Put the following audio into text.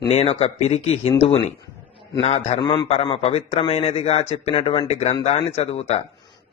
నేనొక పిరికి హిందువుని. నా ధర్మం పరమ పవిత్రమైనదిగా చెప్పినటువంటి గ్రంథాన్ని చదువుతా.